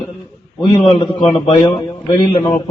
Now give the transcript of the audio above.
உயிர் வாழ்றதுக்கான பயம், வெளியில நம்ம.